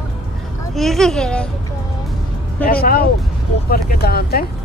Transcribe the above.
ऐसा ऊपर के दांत है।